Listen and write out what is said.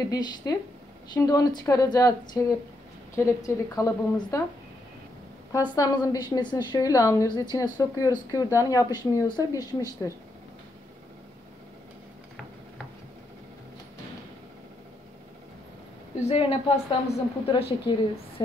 Pişti. Şimdi onu çıkaracağız kelepçeli kalıbımızda. Pastamızın pişmesini şöyle anlıyoruz. İçine sokuyoruz kürdanı, yapışmıyorsa pişmiştir. Üzerine pastamızın pudra şekeri.